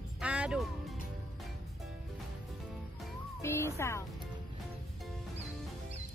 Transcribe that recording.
Aduk. Pisau.